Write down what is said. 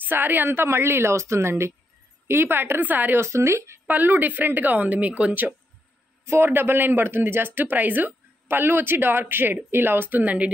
శారీ అంతా మళ్ళీ ఇలా వస్తుందండి. ఈ ప్యాటర్న్ శారీ వస్తుంది. పళ్ళు డిఫరెంట్గా ఉంది మీకు కొంచెం. 499 పడుతుంది జస్ట్ ప్రైజు. పళ్ళు వచ్చి డార్క్ షేడ్ ఇలా వస్తుందండి.